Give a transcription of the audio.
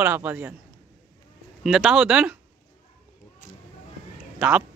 Rapaziada. Ainda tá rodando? Tá.